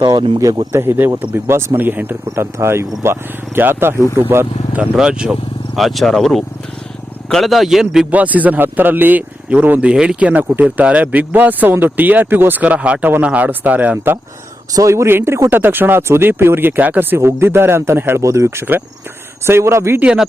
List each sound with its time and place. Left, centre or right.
0.0 s speech: right
0.3 s speech: right
0.8 s speech: right
2.3 s speech: right
4.8 s speech: centre
5.8 s a man's voice: centre
8.1 s speech: centre
9.9 s speech: centre
14.8 s speech: right
18.2 s speech: right
20.0 s speech: centre